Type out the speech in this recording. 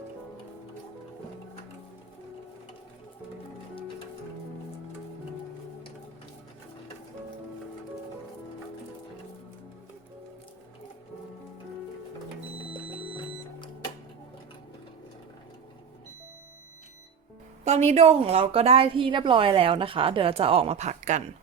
ตอนนี้โดของเราก็ได้ที่เรียบร้อยแล้วนะคะ เดี๋ยวเราจะออกมาพักกัน